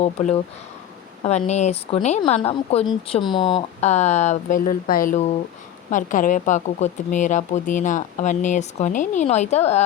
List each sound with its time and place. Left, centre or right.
0.0 s speech: left